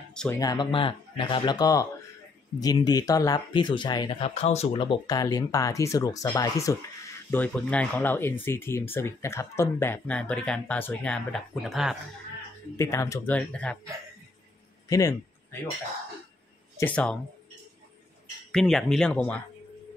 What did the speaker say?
สวยงามมากๆนะครับ แล้วก็ ยินดีต้อนรับพี่สุชัยนะครับ เข้าสู่ระบบการเลี้ยงปลาที่สะดวกสบายที่สุด โดยผลงานของเรา NC Team Service นะครับ ต้นแบบงานบริการปลาสวยงามระดับคุณภาพ ติดตามชมด้วยนะครับ พี่หนึ่ง ไหนบอก 72พี่หนึ่งอยากมีเรื่องกับผมเหรอ?